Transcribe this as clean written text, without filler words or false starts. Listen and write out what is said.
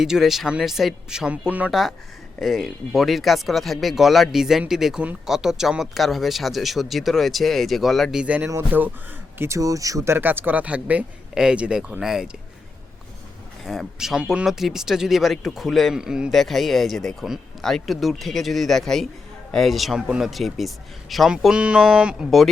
জুড়ে সামনের সাইড সম্পূর্ণটা বডির কাজ করা থাকবে। গলার ডিজাইনটি দেখুন কত চমৎকারভাবে সজ্জিত রয়েছে। এই যে গলার ডিজাইনের মধ্যেও কিছু সুতার কাজ করা থাকবে। এই যে দেখুন, এই যে হ্যাঁ, সম্পূর্ণ থ্রি পিসটা যদি এবার একটু খুলে দেখাই, এই যে দেখুন, আর একটু দূর থেকে যদি দেখাই, এই যে সম্পূর্ণ থ্রি পিস, সম্পূর্ণ বডি।